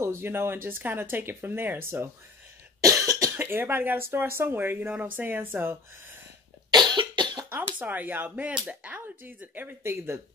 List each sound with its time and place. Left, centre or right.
0.0 s speech: right
2.8 s cough: right
3.3 s speech: right
6.7 s cough: right
7.5 s speech: right